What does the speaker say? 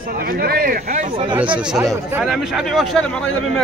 عليه الصلاة والسلام. أنا مش عبيع واشتري مع الراجل.